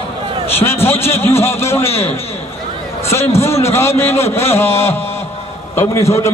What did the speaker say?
ရွှေဖိုးချစ်ဗျူဟာသုံးနဲ့စိန်ဖူးနဂါးမင်းတို့ပွဲဟာ3မိနစ်ထိုး။